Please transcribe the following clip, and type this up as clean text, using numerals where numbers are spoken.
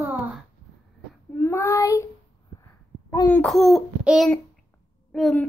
My uncle in.